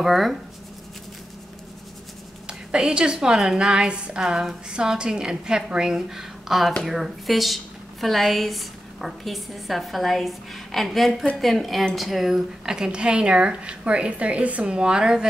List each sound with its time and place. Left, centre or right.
0.0 s speech: centre
2.4 s a sound: centre
3.2 s a woman's voice: centre